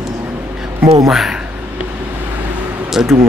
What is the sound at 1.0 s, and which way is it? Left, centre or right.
Speech, centre.